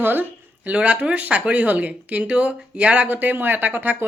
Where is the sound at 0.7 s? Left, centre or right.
Right.